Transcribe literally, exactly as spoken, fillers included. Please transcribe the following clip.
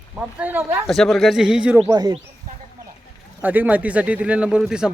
अशा प्रकारची ही जी रोपं आहेत, अधिक माहितीसाठी दिलेल्या नंबरवरती संपर्क.